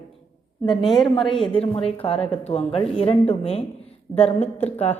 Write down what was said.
இந்த நேர்மறை எதிர்மறை காரகத்துவங்கள் இரண்டுமே தர்மத்திற்காக.